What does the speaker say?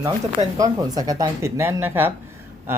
น้องจะเป็นก้อนขนสังกะตังติดแน่นนะครับ